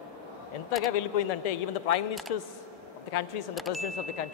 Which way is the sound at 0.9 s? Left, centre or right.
Left.